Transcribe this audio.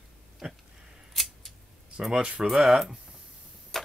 So much for that.